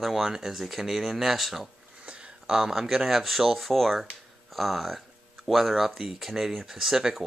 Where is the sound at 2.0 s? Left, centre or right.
Right.